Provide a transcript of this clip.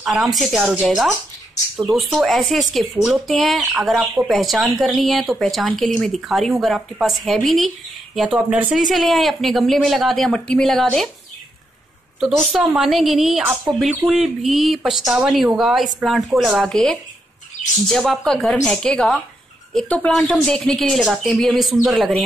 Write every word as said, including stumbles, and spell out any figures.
आराम से तैयार हो जाएगा। तो दोस्तों ऐसे इसके फूल होते हैं। अगर आपको पहचान करनी है तो पहचान के लिए मैं दिखा रही हूँ। अगर आपके पास है भी नहीं, या तो आप नर्सरी से ले आए, अपने गमले में लगा दें या मट्टी में लगा दें। तो दोस्तों आप मानेंगे नहीं, आपको बिल्कुल भी पछतावा नहीं होगा इस प्लांट को लगा के। जब आपका घर महकेगा, एक तो प्लांट हम देखने के लिए लगाते हैं भी हमें सुंदर लग रहे हैं।